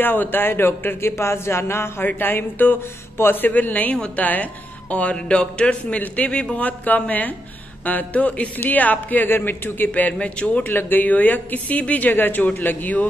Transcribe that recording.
क्या होता है, डॉक्टर के पास जाना हर टाइम तो पॉसिबल नहीं होता है और डॉक्टर्स मिलते भी बहुत कम हैं, तो इसलिए आपके अगर मिट्ठू के पैर में चोट लग गई हो या किसी भी जगह चोट लगी हो।